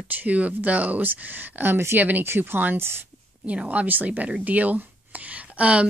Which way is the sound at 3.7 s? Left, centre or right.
Right.